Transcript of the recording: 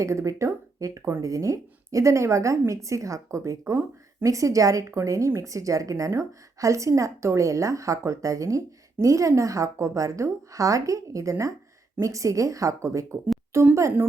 ತೆಗೆದುಬಿಟ್ಟು ಇಟ್ಕೊಂಡಿದ್ದೀನಿ. ಇದನ್ನು ಇವಾಗ ಮಿಕ್ಸಿಗೆ ಹಾಕ್ಕೋಬೇಕು. ಮಿಕ್ಸಿ ಜಾರ್ ಇಟ್ಕೊಂಡಿದ್ದೀನಿ. ಮಿಕ್ಸಿ ಜಾರ್ಗೆ ನಾನು ಹಲಸಿನ ತೋಳೆ ಎಲ್ಲ ಹಾಕ್ಕೊಳ್ತಾ ಇದ್ದೀನಿ. ನೀರನ್ನು ಹಾಕ್ಕೋಬಾರ್ದು, ಹಾಗೆ ಇದನ್ನು ಮಿಕ್ಸಿಗೆ ಹಾಕ್ಕೋಬೇಕು. ತುಂಬ.